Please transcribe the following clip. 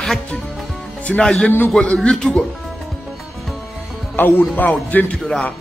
Hakkil, sinaa yennugol e wirtugol. A woni ɓaawo jentitoɗaa.